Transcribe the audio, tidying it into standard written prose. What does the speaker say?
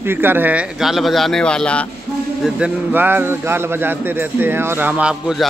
Speaker है गाल बजाने वाला, जो दिन भर गाल बजाते रहते हैं और हम आपको।